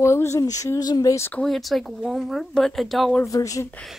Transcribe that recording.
Clothes and shoes, and basically it's like Walmart, but a dollar version.